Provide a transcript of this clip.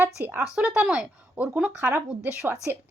আসলে তা নয়, ওর কোনো খারাপ উদ্দেশ্য আছে।